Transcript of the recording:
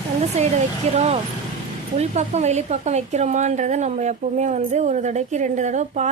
எந்த சைடு வைக்கிறோம், உள் பக்கம் வெளிப்பக்கம் வைக்கிறோமான்றதை நம்ம எப்போவுமே வந்து ஒரு தடவைக்கு ரெண்டு தடவை.